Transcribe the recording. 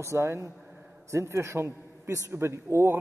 Sein, sind wir schon bis über die Ohren.